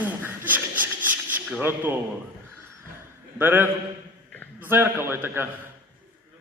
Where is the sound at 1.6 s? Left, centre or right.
Right.